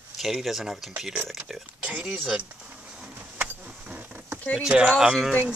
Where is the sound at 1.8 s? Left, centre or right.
Right.